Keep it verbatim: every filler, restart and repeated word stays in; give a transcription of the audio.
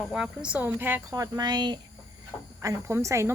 บอกว่าคุณโสมแพะคลอดไหม อันผมใส่นม